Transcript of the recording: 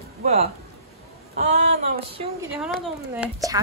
뭐야? 아, 나 쉬운 길이 하나도 없네.